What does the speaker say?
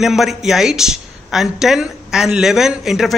Number 8 and 10 and 11 interface.